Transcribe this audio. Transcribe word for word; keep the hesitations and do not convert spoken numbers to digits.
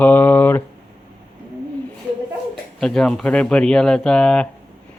જામફળ ભરિયાલ હતા.